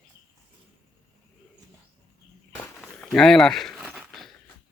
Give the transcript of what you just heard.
ไงล่ะ